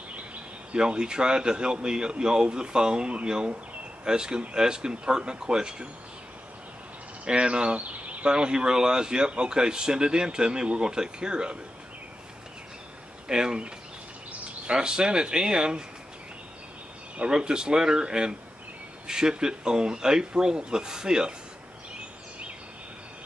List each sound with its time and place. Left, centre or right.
0.7 s speech: right
7.2 s speech: right
7.8 s a sound: right
8.3 s speech: right
13.3 s speech: right
14.7 s speech: right
17.2 s speech: right